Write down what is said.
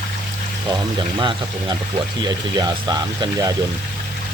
พร้อมอย่างมากครับผมงานประกวดที่อยุธยา 3 กันยายน